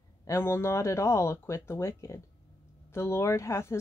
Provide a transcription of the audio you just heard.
and will not at all acquit the wicked. The Lord hath his